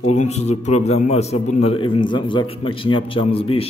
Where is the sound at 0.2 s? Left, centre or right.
Left.